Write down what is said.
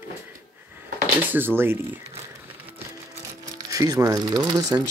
This is Lady. She's one of the oldest and